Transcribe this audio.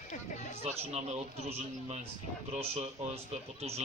Zaczynamy od drużyn męskich. Proszę OSP Poturzyn.